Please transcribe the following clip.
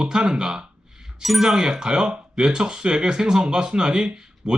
못하는가? 신장이 약하여 뇌척수액의 생성과 순환이